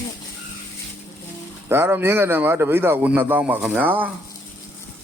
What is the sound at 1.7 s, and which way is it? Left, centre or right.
A man's voice, right.